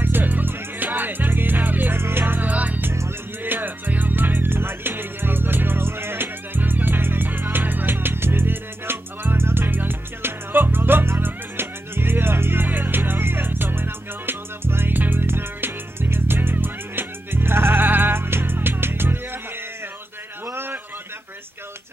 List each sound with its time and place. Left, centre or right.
0.0 s music: right
12.6 s music: right
20.5 s a sound: right